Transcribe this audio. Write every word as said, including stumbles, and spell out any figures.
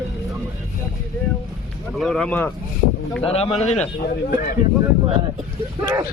Hello Rama, તારા આમાં નથી ને?